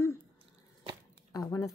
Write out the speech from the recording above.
I want to